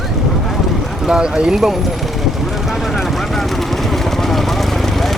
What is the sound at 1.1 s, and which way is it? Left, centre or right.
Speech, centre.